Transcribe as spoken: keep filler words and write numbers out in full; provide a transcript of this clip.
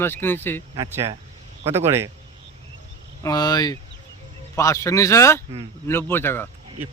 মাছ কিনেছি। আচ্ছা, কত করে? ওই পাঁচশো নিচে। হুম। নব্বই টাকা।